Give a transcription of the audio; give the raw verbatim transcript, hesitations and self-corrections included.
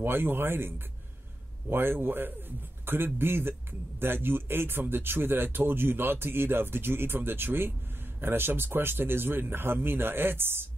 Why are you hiding? Why, why could it be that, that you ate from the tree that I told you not to eat of? Did you eat from the tree? And Hashem's question is written, Hamina etz.